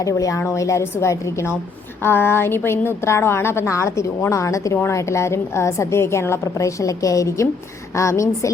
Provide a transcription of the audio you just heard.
അടിപൊളിയാണോ? എല്ലാവരും സുഖമായിട്ടിരിക്കണോ? ഇനിയിപ്പോൾ ഇന്ന് ഉത്രാടമാണ്, അപ്പോൾ നാളെ തിരുവോണമാണ്. തിരുവോണമായിട്ട് എല്ലാവരും സദ്യ വയ്ക്കാനുള്ള പ്രിപ്പറേഷനിലൊക്കെ ആയിരിക്കും. മീൻസ്.